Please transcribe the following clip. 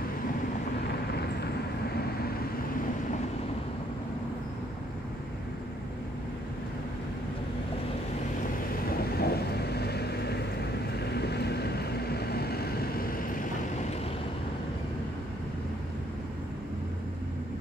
(no speech)